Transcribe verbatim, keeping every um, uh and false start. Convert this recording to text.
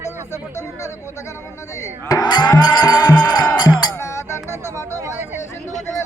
చూస్తే పుట్ట ఉన్నది, పూతగనం ఉన్నది. నా దండంత మాట మాయం చేసిండు. ఒకవేళ.